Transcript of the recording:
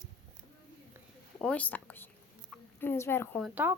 Ось так ось. Зверху отак.